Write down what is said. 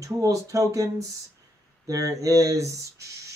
Tools, tokens. There is.